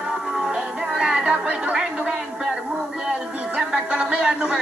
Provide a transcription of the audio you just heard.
Ed ora, dopo i Duran Duran per Muriel di San Bartolomeo al numero